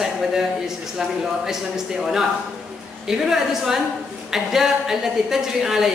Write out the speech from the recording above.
Whether it's Islamic law, Islamic state or not. If you look at this one, الدار التي تجري عليها.